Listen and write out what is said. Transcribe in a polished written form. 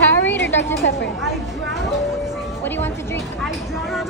Powerade or Dr. Pepper? What do you want to drink?